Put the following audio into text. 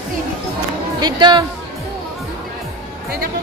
Dito.